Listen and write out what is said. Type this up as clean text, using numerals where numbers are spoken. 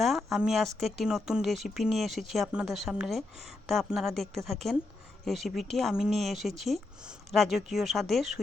আমি আজকে একটি নতুন রেসিপি নিয়ে এসেছি আপনাদের সামনে, তা আপনারা দেখতে থাকেন। রেসিপিটি আমি নিয়ে এসেছি রাজকীয় স্বাদের।